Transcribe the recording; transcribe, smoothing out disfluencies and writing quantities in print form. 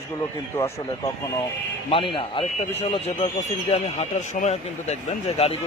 গুলো কিন্তু আসলে কখনো মানি না। আরেকটা বিষয় হলো, জেব্রা ক্রসিং দিয়ে আমি হাঁটার সময়ও কিন্তু দেখবেন যে গাড়িগুলো।